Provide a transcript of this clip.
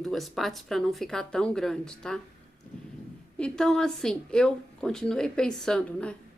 Duas partes para não ficar tão grande, tá? Então, assim, eu continuei pensando, né?